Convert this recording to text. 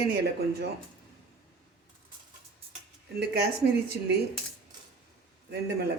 இலை கொஞ்சம், 2 காஷ்மீரி சில்லி, 2 மிளகாய்.